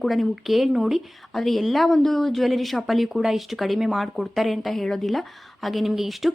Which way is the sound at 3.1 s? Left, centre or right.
Centre.